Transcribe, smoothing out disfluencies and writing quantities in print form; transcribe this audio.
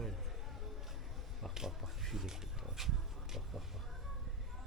Evet. Bak bak bak, düşecek. Bak bak bak bak.